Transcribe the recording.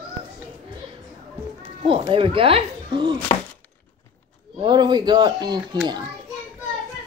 Oh, there we go. What have we got in here?